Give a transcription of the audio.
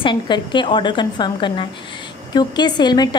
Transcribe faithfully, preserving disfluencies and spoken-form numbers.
Send करके order confirm करना है, क्योंकि सेल में।